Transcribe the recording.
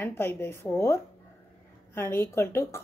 Pi by 4 and equal to.